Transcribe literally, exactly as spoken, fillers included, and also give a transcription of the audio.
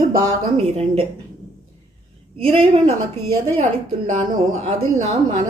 பாகம் இரண்டு. இறைவன் நமக்கு எதை அளித்துள்ளானோ அதில் நாம் மன.